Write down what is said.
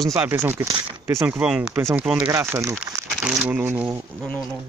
Não sabem, pensam que vão de graça no,